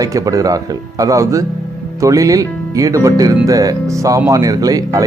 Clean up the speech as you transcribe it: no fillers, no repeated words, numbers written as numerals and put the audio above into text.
அழைக்கப்படுகிறார்கள். அதாவது தொழிலில் ஈடுபட்டிருந்த சாமானியர்களை.